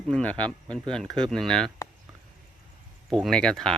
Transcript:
นึงอะครับเพื่อนๆคืบหนึ่งนะ ปลูกในกระถาง